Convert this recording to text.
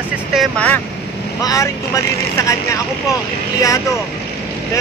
Sistema, maaring dumali rin sa kanya. Ako po, empleyado.